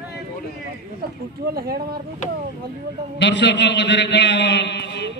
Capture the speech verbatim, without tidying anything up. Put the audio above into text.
ଦର୍ଶକ ମଧ୍ୟରେ କୋଳାହଳ।